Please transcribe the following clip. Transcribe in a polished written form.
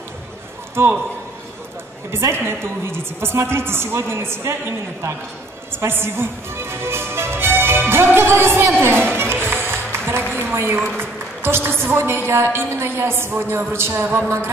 То обязательно это увидите. Посмотрите сегодня на себя именно так. Спасибо. Громкие аплодисменты. Дорогие мои, вот то, что сегодня именно я сегодня вручаю вам награду.